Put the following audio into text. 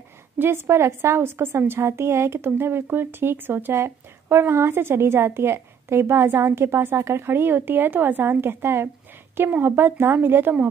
जिस पर अक्सा उसको समझाती है कि तुमने बिल्कुल ठीक सोचा है और वहाँ से चली जाती है। तैयबा अजान के पास आकर खड़ी होती है तो अजान कहता है कि मोहब्बत ना मिले तो।